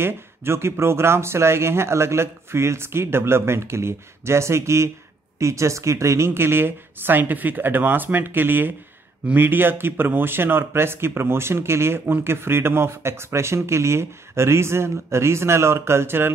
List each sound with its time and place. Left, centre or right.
0.0 s speech: right
5.4 s a woman's voice: right